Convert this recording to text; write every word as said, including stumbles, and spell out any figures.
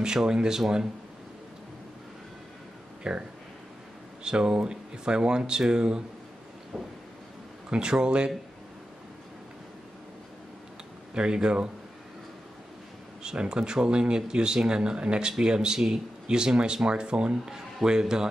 Showing this one here. So if I want to control it, there you go. So I'm controlling it using an, an X B M C, using my smartphone with uh,